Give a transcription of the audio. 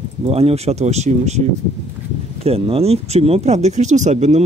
Bo anioł światłości musi ten, no niech przyjmą prawdę Chrystusa, będą